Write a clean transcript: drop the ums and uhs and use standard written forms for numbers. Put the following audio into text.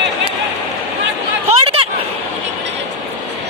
Hold कर।